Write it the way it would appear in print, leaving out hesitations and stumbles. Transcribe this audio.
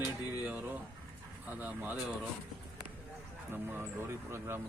ಟಿವಿಯವರು ಆದ ಮಾದೇವರು ನಮ್ಮ ಗೌರಿಪುರ ಗ್ರಾಮ.